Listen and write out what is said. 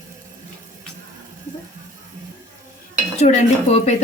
చూడండి, పోపు అయితే.